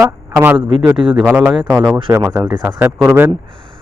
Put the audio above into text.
আমার ভিডিওটি যদি ভালো লাগে তাহলে অবশ্যই আমার চ্যানেলটি সাবস্ক্রাইব করবেন।